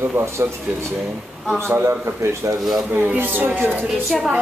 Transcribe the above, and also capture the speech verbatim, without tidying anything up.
Bağça tikilsin. Bu salyarka peşləri da Bir çox götürür.